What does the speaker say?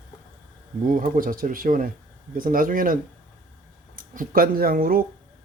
무하고 자체로 시원해. 그래서 나중에는 국간장으로.